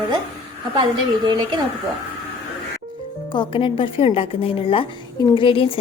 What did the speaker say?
അപ്പോൾ അതിന്റെ വീഡിയോയിലേക്ക് നമുക്ക് പോകാം. Coconut barfi ഉണ്ടാക്കുന്നതിനുള്ള ingredients.